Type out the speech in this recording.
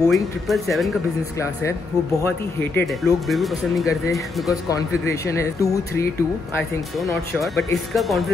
Boeing 777 का business class है वो बहुत ही हेटेड है, लोग बिल्कुल पसंद नहीं करते because configuration है 232 I think so, not sure, but इसका कॉन्फ़िगरेशन।